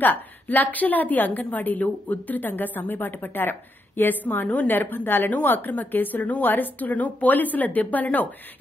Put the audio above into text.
లక్షలాది అంగన్వాడీలు ఉధృతంగా సమ్మెబాట పట్టారు. ఎస్మాను, నిర్బంధాలను, అక్రమ కేసులను, అరెస్టులను, పోలీసుల దెబ్బలను.